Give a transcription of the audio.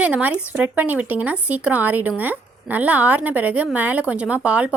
இந்த மாதிரி ஸ்ப்ரெட் பண்ணி விட்டிங்கன்னா சீக்கிரம் ஆறிடுங்க. நல்லா ஆறின பிறகு மேலே கொஞ்சமாக பால்.